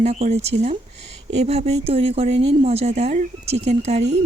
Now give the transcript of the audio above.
করেছিলাম। এভাবেই তৈরি করে নিন মজাদার চিকেন কারি।